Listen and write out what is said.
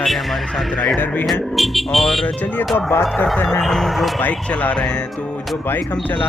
हमारे साथ राइडर भी हैं। और चलिए तो अब बात करते हैं हम जो बाइक चला रहे हैं। तो जो बाइक हम चला